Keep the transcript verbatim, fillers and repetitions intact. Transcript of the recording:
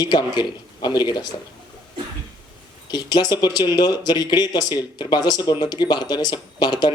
काम केलेलं अमेरिकेत असताना, की इथला सफरचंद जर इकडे येत असेल तर माझं असं म्हणणं होतं की भारताने भारताने.